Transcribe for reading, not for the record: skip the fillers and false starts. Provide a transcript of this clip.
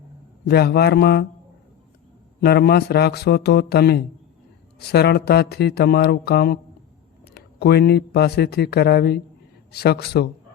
વ્યવહારમાં નરમાશ રાખશો તો તમે સરળતાથી તમારું કામ કોઈની પાસેથી કરાવી શકશો.